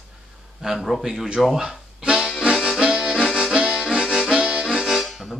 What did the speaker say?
And dropping your jaw. And then